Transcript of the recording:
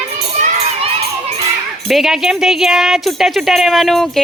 ભેગા કેમ થઈ ગયા? છૂટા છૂટા રહેવાનું કે.